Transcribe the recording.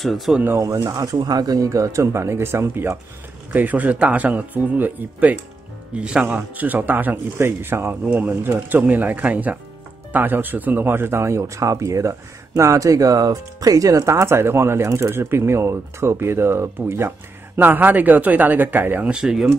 尺寸呢，我们拿出它跟一个正版的一个相比啊，可以说是大上了足足的一倍以上啊，至少大上一倍以上啊。如果我们这正面来看一下，大小尺寸的话是当然有差别的。那这个配件的搭载的话呢，两者是并没有特别的不一样。那它这个最大的一个改良是原。